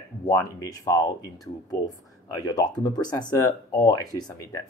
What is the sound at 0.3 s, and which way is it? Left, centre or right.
Speech, centre.